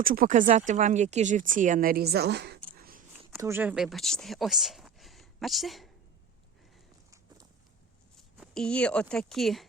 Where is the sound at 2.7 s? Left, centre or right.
Right.